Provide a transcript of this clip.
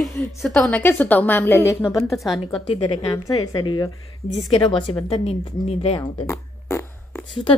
सुताउन के सुताउ, मामले लेख्नु पनि त छ नि, कति धेरै काम छ। यसरी यो जिस्केर बस्यो भने त निद्रै आउँदैन। सुत।